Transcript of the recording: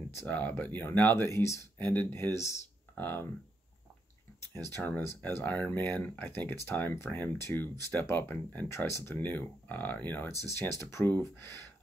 But you know, now that he's ended his term as Iron Man, I think it's time for him to step up and try something new. You know, it's his chance to prove.